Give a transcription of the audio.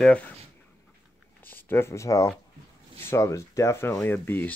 Stiff. Stiff as hell. Sub is definitely a beast.